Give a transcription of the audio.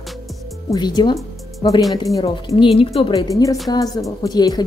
Увидела во время тренировки. Мне никто про это не рассказывал, хоть я и ходила.